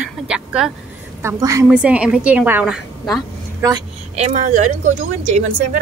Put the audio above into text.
Nó chặt có tầm có 20 cm em phải chen vào nè. Đó. Rồi em gửi đến cô chú anh chị mình xem cái.